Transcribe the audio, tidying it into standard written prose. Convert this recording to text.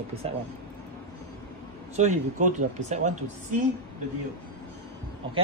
Preset one. So he will go to the preset one to see the view. Okay.